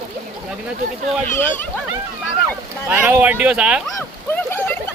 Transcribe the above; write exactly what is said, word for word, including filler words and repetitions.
लग्नाचो किती वाढदिवस? बारावा वाढदिवस हा.